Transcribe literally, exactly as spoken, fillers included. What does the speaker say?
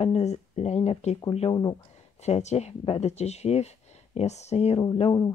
أن العنب كيكون لونه فاتح، بعد التجفيف يصير لونه.